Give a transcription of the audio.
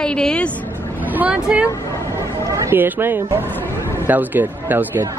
Ladies, you want to? Yes, ma'am. That was good. That was good.